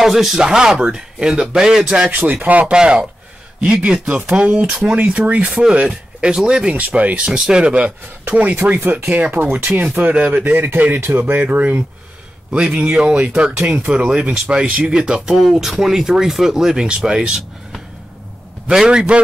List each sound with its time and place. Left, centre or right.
0.0 s speech: centre
2.0 s speech: right
2.6 s speech: centre; by 10.5 s right
10.5 s speech: right
12.8 s speech: right
15.0 s speech: centre
18.7 s speech: centre